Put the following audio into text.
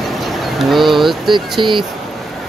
Oh, it's the cheese.